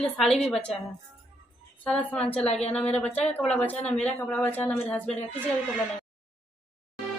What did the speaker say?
साड़ी भी बचा है, सारा सामान चला गया। ना मेरा बच्चा का कपड़ा बचा, ना मेरा कपड़ा बचा, ना मेरे हस्बैंड का, किसी का भी कपड़ा नहीं।